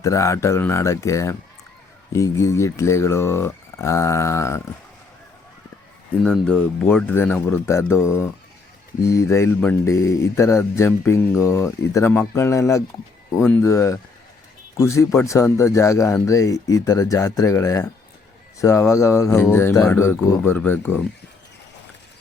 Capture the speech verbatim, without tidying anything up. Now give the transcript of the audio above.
ಥರ ಆಟಗಳನ್ನ ಆಡೋಕ್ಕೆ ಈ ಗಿರ್ಗಿಟ್ಲೆಗಳು, ಇನ್ನೊಂದು ಬೋಟ್ದೇನೋ ಬರುತ್ತೆ ಅದು, ಈ ರೈಲ್ ಬಂಡಿ, ಈ ಥರ ಜಂಪಿಂಗು, ಈ ಥರ ಮಕ್ಕಳನ್ನೆಲ್ಲ ಒಂದು ಖುಷಿ ಪಡಿಸೋವಂಥ ಜಾಗ ಅಂದರೆ ಈ ಥರ ಜಾತ್ರೆಗಳೇ. ಸೊ ಅವಾಗವಾಗ ಎಂಜಾಯ್ ಹೋಗ್ತಾ ಮಾಡಬೇಕು, ಬರಬೇಕು.